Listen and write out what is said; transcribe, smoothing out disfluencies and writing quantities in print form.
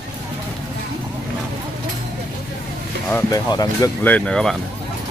Đó, đây họ đang dựng lên rồi các bạn.